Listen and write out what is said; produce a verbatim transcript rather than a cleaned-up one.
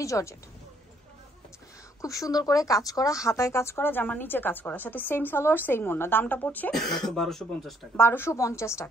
Georgette, খুব সুন্দর করে কাজ করা, হাতায় কাজ করা, জামার নিচে কাজ করা, সাথে সেম সালোয়ার সেম ওড়না। দামটা পড়ছে মাত্র বারোশো পঞ্চাশ টাকা। বারোশো পঞ্চাশ টাকা।